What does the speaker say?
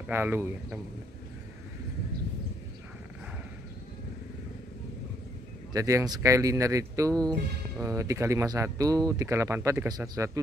Kalu ya teman-teman. Jadi yang Skyliner itu 351, 384, 311,